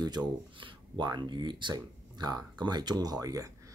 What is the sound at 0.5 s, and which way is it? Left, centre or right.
Speech, right.